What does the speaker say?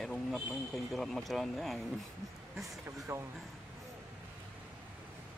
រងងាប់ហ្នឹងឃើញគេរត់មកច្រើនទេអញ ចាំចង់។